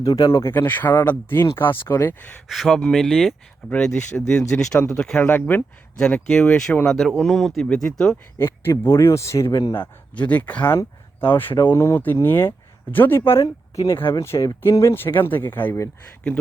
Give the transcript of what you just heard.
দুটা লোক এখানে সারাটা দিন কাজ করে। সব মিলিয়ে আপনারা এই জিনিসটা অন্তত খেয়াল রাখবেন, যেন কেউ এসে ওনাদের অনুমতি ব্যতীত একটি বড়িও ছিঁড়বেন না। যদি খান তাও সেটা অনুমতি নিয়ে, যদি পারেন কিনে খাবেন, সে কিনবেন সেখান থেকে খাইবেন, কিন্তু।